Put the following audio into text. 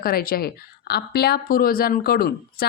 करायची आहे. आपल्या पूर्वजांकडून.